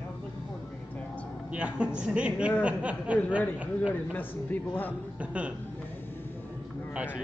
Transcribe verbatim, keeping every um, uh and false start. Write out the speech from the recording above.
I was looking forward to being attacked too. Yeah. See? Yeah, he was ready. He was ready to mess some people up. All right, so.